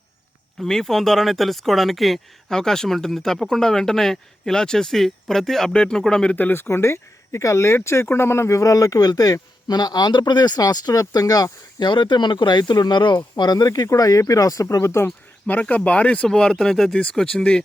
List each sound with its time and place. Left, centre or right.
0.6 s speech: centre
6.3 s speech: left
13.8 s speech: left
15.7 s speech: centre